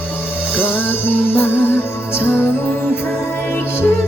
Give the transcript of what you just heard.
กลับมาทำให้คิด